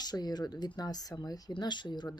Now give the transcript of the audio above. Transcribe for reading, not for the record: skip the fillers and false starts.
Від нас самих, від нашої родини.